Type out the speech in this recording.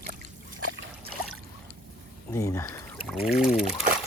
นี่นะโอ้